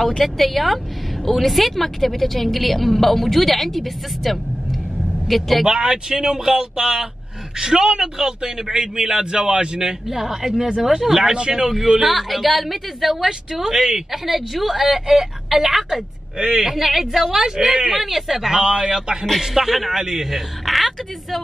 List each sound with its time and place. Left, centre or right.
0.2 s a woman's voice: centre
5.8 s speech: right
9.8 s a woman's voice: centre
12.1 s a woman's voice: centre
13.2 s speech: centre
14.1 s a woman's voice: centre
16.3 s speech: right
16.6 s a woman's voice: centre
17.3 s a woman's voice: centre
17.8 s a woman's voice: centre
18.6 s a man's voice: right
19.4 s a woman's voice: centre
19.9 s a woman's voice: centre
20.6 s a woman's voice: centre